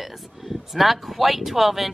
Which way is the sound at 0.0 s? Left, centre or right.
Centre.